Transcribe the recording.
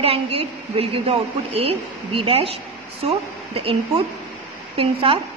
AND gate will give the output A, B dash. So the input pins are